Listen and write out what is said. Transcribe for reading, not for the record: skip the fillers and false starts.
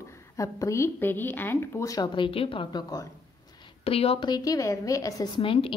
A pre, peri and post-operative protocol. Preoperative airway assessment.